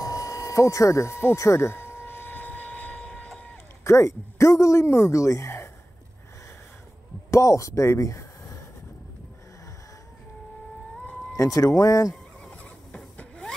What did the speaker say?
Full trigger, full trigger. Great googly moogly. Boss, baby. Into the wind.